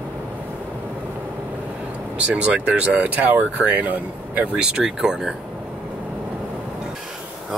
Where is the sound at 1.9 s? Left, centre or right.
Centre.